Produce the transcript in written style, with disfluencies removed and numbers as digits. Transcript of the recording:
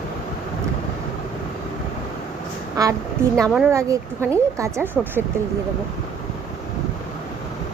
আর নামানোর আগে একটুখানি কাঁচা সর্ষের তেল দিয়ে দেবো।